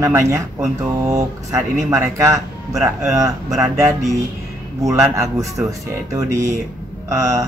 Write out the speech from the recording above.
Namanya untuk saat ini mereka berada di bulan Agustus, yaitu di